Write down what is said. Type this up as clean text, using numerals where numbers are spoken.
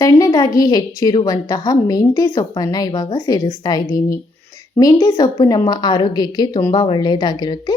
ಸಣ್ಣದಾಗಿ ಹೆಚ್ಚಿರುವಂತಹ ಮೆಂತೆ ಸೊಪ್ಪನ್ನು ಇವಾಗ ಸೇರಿಸ್ತಾ ಇದ್ದೀನಿ. ಮೆಂತೆ ಸೊಪ್ಪು ನಮ್ಮ ಆರೋಗ್ಯಕ್ಕೆ ತುಂಬ ಒಳ್ಳೆಯದಾಗಿರುತ್ತೆ.